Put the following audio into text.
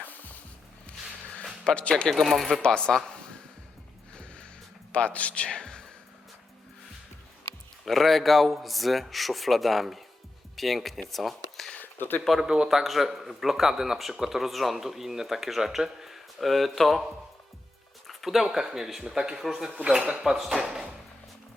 Patrzcie, jakiego mam wypasa. Patrzcie. Regał z szufladami. Pięknie, co? Do tej pory było tak, że blokady na przykład rozrządu i inne takie rzeczy, to w pudełkach mieliśmy, takich różnych pudełkach, patrzcie.